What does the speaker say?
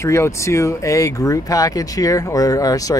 302A group package here, or sorry,